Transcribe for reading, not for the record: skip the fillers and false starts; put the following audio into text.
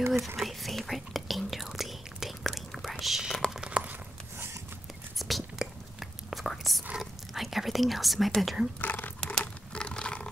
With my favorite angel detangling brush. It's pink, of course, like everything else in my bedroom.